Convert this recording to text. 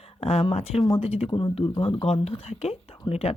মাছের মধ্যে যদি কোনো দুর্গন্ধ থাকে তখন এটা।